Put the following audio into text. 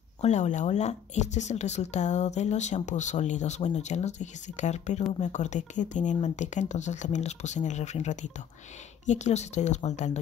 Hola, hola, hola. Este es el resultado de los shampoos sólidos. Bueno, ya los dejé secar, pero me acordé que tienen manteca, entonces también los puse en el refri un ratito. Y aquí los estoy desmoldando.